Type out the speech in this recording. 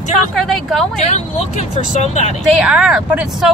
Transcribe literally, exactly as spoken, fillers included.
Fuck are they going? They're looking for somebody. They are, but it's so